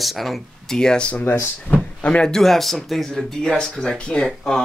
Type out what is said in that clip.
I don't DS unless, I mean, I do have some things that are DS because I can't.